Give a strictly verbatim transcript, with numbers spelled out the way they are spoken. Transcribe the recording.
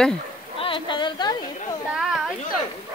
Ah, está delgadito. Está alto.